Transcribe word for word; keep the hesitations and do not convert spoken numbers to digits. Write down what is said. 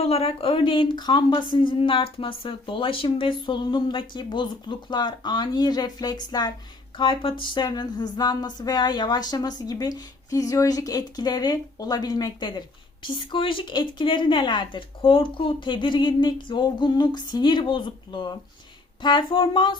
Olarak örneğin kan basıncının artması, dolaşım ve solunumdaki bozukluklar, ani refleksler, kalp atışlarının hızlanması veya yavaşlaması gibi fizyolojik etkileri olabilmektedir. Psikolojik etkileri nelerdir? Korku, tedirginlik, yorgunluk, sinir bozukluğu, performans.